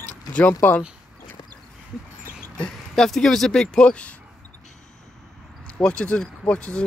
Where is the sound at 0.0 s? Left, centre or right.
Left.